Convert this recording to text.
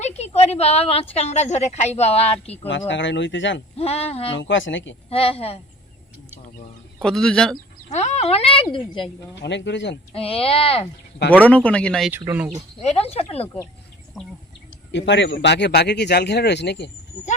কি করি বাবা, মাছ কাঁকড়া ধরে খাই বাবা, আর কি করবো। মাছ কাঁকড়ায় নদীতে যান? হ্যাঁ হ্যাঁ। নৌকো আছে নাকি? হ্যাঁ হ্যাঁ। বাবা। কত দূর যান? হ্যাঁ, অনেক দূর যাই বাবা। অনেক দূরে যান? হ্যাঁ। বড় নৌকো নাকি না এই ছোট নৌকো? এরকম ছোট লোক। এপারে বাঘের কি জাল ঘেরা রয়েছে নাকি?